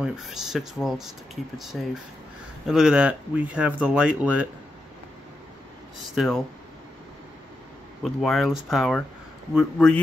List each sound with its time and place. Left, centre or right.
0.0 s speech: centre
6.1 s speech: centre
8.0 s speech: centre